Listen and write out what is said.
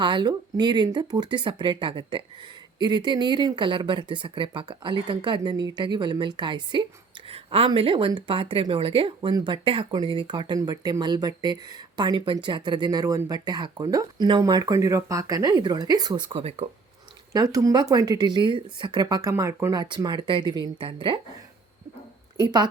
ಹಾಲು ನೀರಿಂದ ಪೂರ್ತಿ ಸಪ್ರೇಟ್ ಆಗುತ್ತೆ. ಈ ರೀತಿ ನೀರಿನ ಕಲರ್ ಬರುತ್ತೆ ಸಕ್ಕರೆ ಪಾಕ. ಅಲ್ಲಿ ತನಕ ಅದನ್ನ ನೀಟಾಗಿ ಒಲೆ ಮೇಲೆ ಕಾಯಿಸಿ, ಆಮೇಲೆ ಒಂದು ಪಾತ್ರೆ ಒಳಗೆ ಒಂದು ಬಟ್ಟೆ ಹಾಕ್ಕೊಂಡಿದ್ದೀನಿ. ಕಾಟನ್ ಬಟ್ಟೆ, ಮಲ್ ಬಟ್ಟೆ, ಪಾಣಿ ಪಂಚೆ ಆ ಥರದ್ದು ಏನಾದ್ರು ಒಂದು ಬಟ್ಟೆ ಹಾಕ್ಕೊಂಡು ನಾವು ಮಾಡ್ಕೊಂಡಿರೋ ಪಾಕನ ಇದರೊಳಗೆ ಸೋಸ್ಕೋಬೇಕು. ನಾವು ತುಂಬ ಕ್ವಾಂಟಿಟಿಲಿ ಸಕ್ಕರೆ ಪಾಕ ಮಾಡಿಕೊಂಡು ಅಚ್ಚು ಮಾಡ್ತಾಯಿದ್ದೀವಿ ಅಂತಂದರೆ ಈ ಪಾಕ.